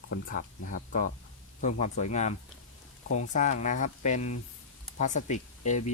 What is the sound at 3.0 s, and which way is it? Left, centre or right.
Speech, left.